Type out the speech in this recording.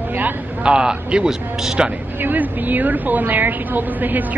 Yeah. It was stunning. It was beautiful in there. She told us the history.